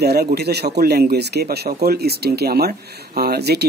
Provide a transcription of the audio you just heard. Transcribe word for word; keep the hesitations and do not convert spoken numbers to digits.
দ্বারা গঠিত সকল ল্যাঙ্গুয়েজকে বা সকল স্ট্রিংকে আমার যে।